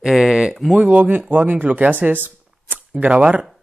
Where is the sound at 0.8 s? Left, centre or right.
Right.